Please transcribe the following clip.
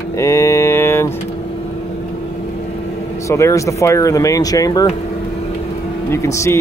And so there's the fire in the main chamber. You can see